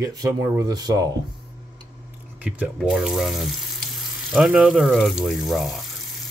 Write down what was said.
Get somewhere with a saw. Keep that water running. Another ugly rock.